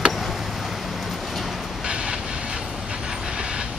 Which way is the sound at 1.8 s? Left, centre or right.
Right.